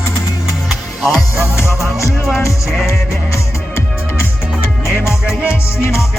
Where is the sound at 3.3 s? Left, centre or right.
Left.